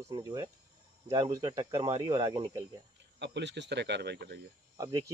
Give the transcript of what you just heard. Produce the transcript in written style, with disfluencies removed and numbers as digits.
उसने जो है जानबूझकर टक्कर मारी और आगे निकल गया। अब पुलिस किस तरह कार्रवाई कर रही है? अब देखिए।